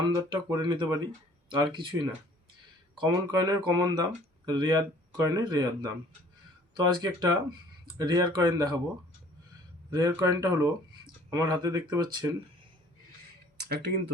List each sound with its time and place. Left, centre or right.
0.0 s speech: centre
9.9 s speech: centre
13.6 s speech: right